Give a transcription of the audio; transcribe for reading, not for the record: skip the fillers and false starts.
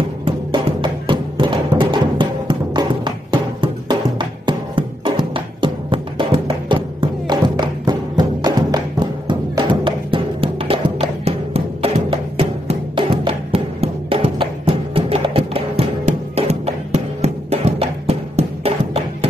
(no speech)